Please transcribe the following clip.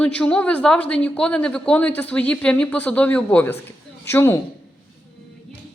Ну чому ви завжди ніколи не виконуєте свої прямі посадові обов'язки? Чому?